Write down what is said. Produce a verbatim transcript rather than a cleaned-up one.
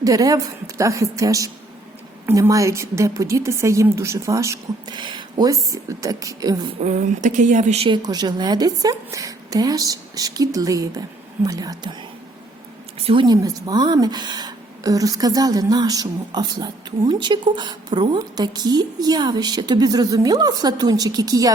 Дерев птахи теж не мають де подітися, їм дуже важко. Ось так, таке явище, як ожеледиця, теж шкідливе, малята. Сьогодні ми з вами розказали нашому Афлатунчику про такі явища. Тобі зрозуміло, Афлатунчик, які явища?